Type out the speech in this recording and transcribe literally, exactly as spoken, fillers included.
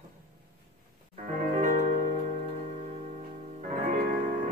(no speech)